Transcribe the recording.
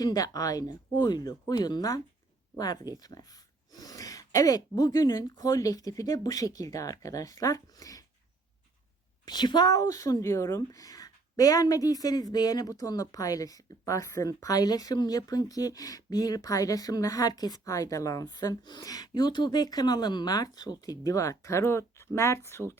De aynı huylu huyundan vazgeçmez. Evet, bugünün kolektifi de bu şekilde arkadaşlar. Şifa olsun diyorum. Beğenmediyseniz beğeni butonuna basın, paylaşım yapın ki bir paylaşımla herkes faydalansın. YouTube kanalım Mert Sulti Diva Tarot, Mert Sulti.